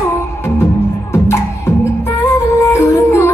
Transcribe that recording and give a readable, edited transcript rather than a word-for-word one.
Without ever letting you know.